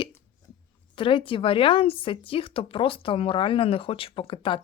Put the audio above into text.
Третій варіант — це ті, хто просто морально не хоче покидати.